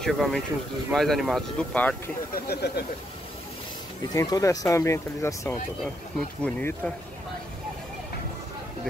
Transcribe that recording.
Definitivamente um dos mais animados do parque. E tem toda essa ambientalização, toda muito bonita.